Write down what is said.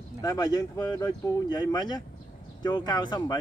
តែបើយើងធ្វើដូចពូនិយាយមិញចូល98។